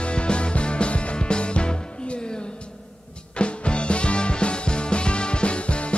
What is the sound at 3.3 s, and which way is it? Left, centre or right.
Music, left.